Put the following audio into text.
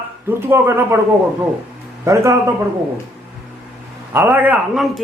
తుడుచుకోకుండా పడుకోకూడదు, తడికాలతో పడుకోకూడదు. అలాగే అన్నం.